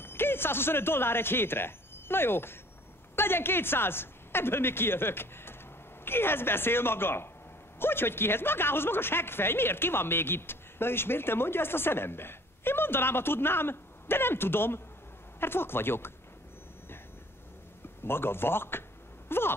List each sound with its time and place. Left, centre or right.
0.0 s speech: left
18.0 s speech: left